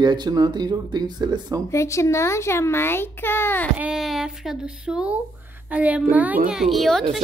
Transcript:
Vietnã tem jogo, tem seleção. Vietnã, Jamaica, África do Sul, Alemanha e outros.